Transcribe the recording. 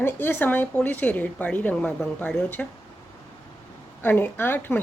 અને એ સમયે પોલીસે રેડ પાડી રંગમાં ભંગ પાડ્યો છે અને 8.